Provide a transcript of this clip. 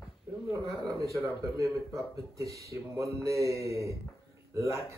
Na mehyɛ da mpɛ me pa petition money lack.